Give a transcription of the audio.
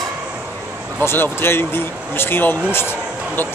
Het was een overtreding die misschien wel moest, omdat